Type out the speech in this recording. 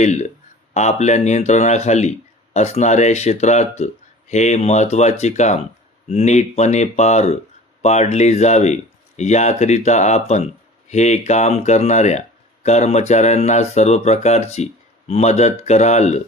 आपल्या नियंत्रणाखाली असणाऱ्या क्षेत्रात हे महत्त्वाचे काम नीटपणे पार पाडले जावे याकरिता आपण हे काम करणाऱ्या कर्मचाऱ्यांना सर्व प्रकारची मदत कराल.